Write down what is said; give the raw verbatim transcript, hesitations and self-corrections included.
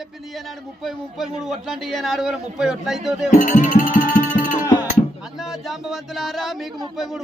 చెప్పింది ఏనాడు ముప్పై ముప్పై మూడు ఒట్లంటే ఏనాడు ముప్పై ఒట్లు అయితే అన్నా జాంబవంతులారా మీకు ముప్పై మూడు.